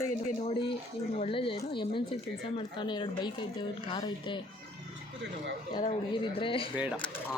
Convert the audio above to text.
ನೋಡಿ, ಇವ್ನು ಒಳ್ಳೇದೇನು MNC ಕೆಲಸ ಮಾಡ್ತಾನೆ. ಎರಡು ಬೈಕ್ ಐತೆ, ಒಂದು ಕಾರ್ ಐತೆ. ಯಾರೋ ಹುಡುಗಿರಿದ್ರೆ. ಬೇಡ.